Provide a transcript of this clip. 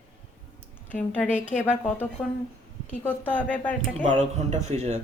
ক্রিমটা রেখে এবার কতক্ষণ কি করতে হবে এবার এটাকে? 12 ঘন্টা ফ্রিজে।